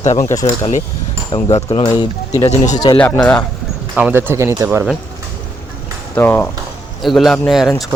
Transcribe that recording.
এবং কেশরের কালি এবং দোয়াত কলম, এই তিনটা জিনিসই চাইলে আপনারা আমাদের থেকে নিতে পারবেন। তো এগুলো আপনি অ্যারেঞ্জ।